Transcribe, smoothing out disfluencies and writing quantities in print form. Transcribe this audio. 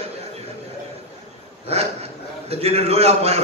ہیں؟ تے جنہیں لوہا پایا۔